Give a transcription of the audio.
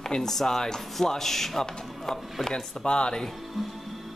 Inside flush up against the body.